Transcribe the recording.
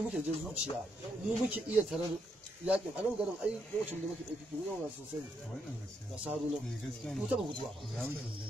Muke jin zuciya, mu muke iya tarar yaƙin a nan garin. Ai lokacin da muke APP, mu yawa sun sani. Ga Haruna mu taɓa guduwa ba.